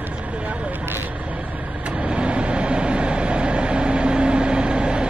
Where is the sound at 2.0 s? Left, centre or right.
Right.